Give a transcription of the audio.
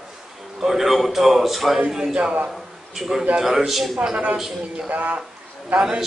거기로부터 살아있는 자와 죽은 자를 심판하러 오십니다. 나는.